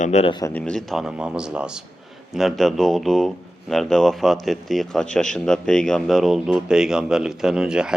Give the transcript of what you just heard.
Peygamber Efendimiz'i tanımamız lazım. Nerede doğdu, nerede vefat etti, kaç yaşında peygamber oldu, peygamberlikten önce.